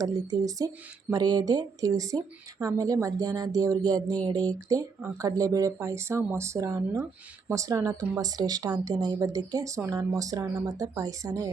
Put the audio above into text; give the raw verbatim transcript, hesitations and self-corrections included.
ತಿಳಿಸಿ, ಮರೆಯದೆ ತಿಳಿಸಿ. ಆಮೇಲೆ ಮಧ್ಯಾಹ್ನ ದೇವರಿಗೆ ಅದನ್ನೇ ಎಡೆ ಇಕ್ತೆ. ಕಡಲೆಬೇಳೆ ಪಾಯಸ, ಮೊಸರನ್ನ. ಮೊಸರನ್ನ ತುಂಬ ಶ್ರೇಷ್ಠ ಅಂತೆ ನೈವೇದ್ಯಕ್ಕೆ. ಸೊ ನಾನು ಮೊಸರನ್ನ ಮತ್ತು ಪಾಯಸನ.